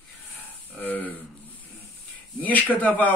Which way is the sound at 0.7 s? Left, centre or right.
Left.